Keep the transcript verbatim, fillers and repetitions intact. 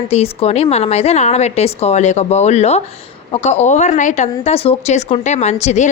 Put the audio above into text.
తీసుకొని మనమైతే నానబెట్టేసుకోవాలి ఒక బౌల్లో. ఒక ఓవర్ నైట్ అంతా సోక్ చేసుకుంటే మంచిది.